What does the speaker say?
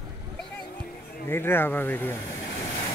ଏଇଠି ହବା ଭିଡ଼ିଓ।